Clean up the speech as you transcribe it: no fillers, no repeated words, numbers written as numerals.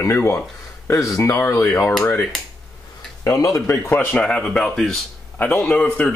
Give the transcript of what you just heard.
A new one. This is gnarly already. Now, another big question I have about these, I don't know if they're